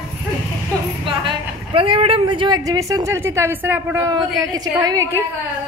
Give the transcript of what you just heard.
ପ୍ରତିଭା madam, ଯେଉଁ exhibition ଚାଲିଛି ତା ବିଷୟରେ ଆପଣ କିଛି କହିବେ କି?